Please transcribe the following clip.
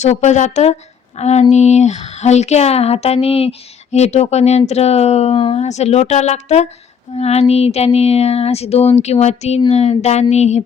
सोपं जातं आणि हलक्या हाताने हे टोकन यंत्र असं लोटावं लागतं आणि त्याने असे 2 किंवा 3 दाणे हे.